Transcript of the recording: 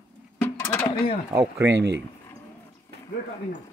Olha o creme aí.